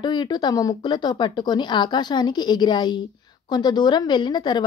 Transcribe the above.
అటు ఇటు తమ ముక్కులతో పట్టుకొని ఆకాశానికి ఎగిరాయి. కొంత దూరం వెళ్ళిన తర్వాత.